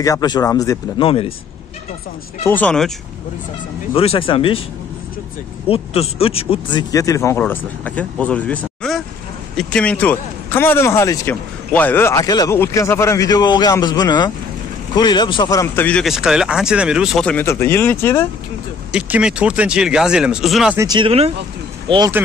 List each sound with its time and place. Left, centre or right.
0.0 s speech: centre
2.4 s speech: centre
3.9 s speech: left
5.7 s speech: left
18.9 s speech: centre
20.8 s speech: centre